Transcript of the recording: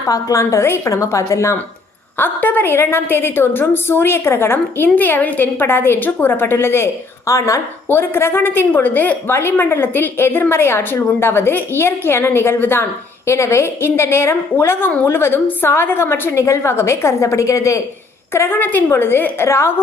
பார்க்கலான்றதை இப்ப நம்ம பார்த்துடலாம். அக்டோபர் 2ஆம் தேதி தோன்றும் சூரிய கிரகணம் இந்தியாவில் தென்படாது என்று கூறப்பட்டுள்ளது. ஆனால் ஒரு கிரகணத்தின் பொழுது வளிமண்டலத்தில் எதிர்மறை ஆற்றல் உண்டாவது இயற்கையான நிகழ்வுதான். எனவே இந்த நேரம் உலகம் முழுவதும் சாதகமற்ற நிகழ்வாகவே கருதப்படுகிறது. கிரகணத்தின் பொழுது ராகு